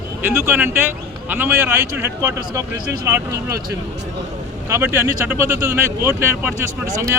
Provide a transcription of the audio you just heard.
ఎందుకనంటే Annamayya Raichur head క్వార్టర్స్గా presidential order కూడా వచ్చింది కాబట్టి అన్ని చట్టబద్ధతలు ఉన్నాయి. కోర్టులు ఏర్పాటు చేసుకునే సమయాలు.